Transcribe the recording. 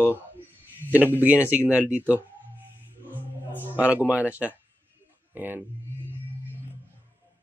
Ito nagbibigay ng signal dito para gumana siya. Ayan.